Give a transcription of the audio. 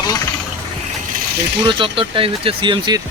এই পুরো চত্বরটাই হচ্ছে সিএমসির।